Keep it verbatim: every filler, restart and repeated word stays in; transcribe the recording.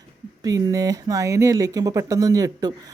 പിന്നെ നയനയല്ലേക്കുമ്പോൾ പെട്ടെന്ന് ഞെട്ടും.